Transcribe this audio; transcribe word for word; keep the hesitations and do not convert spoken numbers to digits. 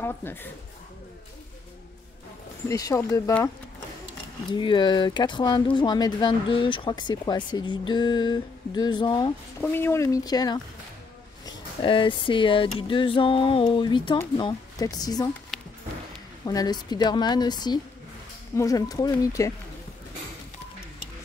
Quarante-neuf. Les shorts de bas du euh, quatre-vingt-douze ou un mètre vingt-deux, je crois que c'est quoi? C'est du deux, deux ans. Trop mignon le Mickey là. Euh, c'est euh, du deux ans au huit ans, non, peut-être six ans. On a le Spider-Man aussi. Moi j'aime trop le Mickey.